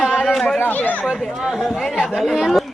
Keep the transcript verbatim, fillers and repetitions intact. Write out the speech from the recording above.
నేను.